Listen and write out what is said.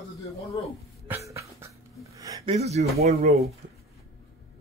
This is just one row. This is just one row.